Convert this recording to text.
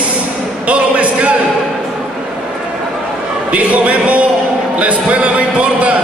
Toro Mezcal. Dijo Memo, la escuela no importa.